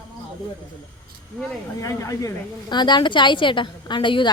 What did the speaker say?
അതാണ്ട് ചായ ചേട്ടാ. ആണ്ട അയ്യോ.